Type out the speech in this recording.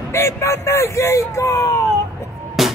¡Viva México!